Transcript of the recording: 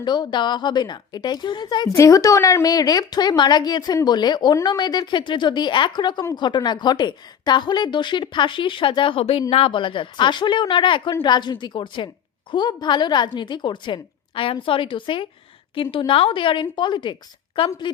দেওয়া হবে না, এটাই কি উনি চাইছেন? যেহেতু ওনার মেয়ে রেপড হয়ে মারা গিয়েছেন বলে অন্য মেয়েদের ক্ষেত্রে যদি একরকম ঘটনা ঘটে তাহলে দোষীর ফাঁসির সাজা হবে না বলা যাচ্ছে। আসলে ওনারা এখন রাজনীতি করছেন, খুব ভালো রাজনীতি করছেন। I am sorry to say, কিন্তু now they are in politics complete.